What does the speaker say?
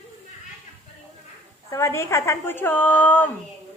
สวัสดีค่ะท่านผู้ชม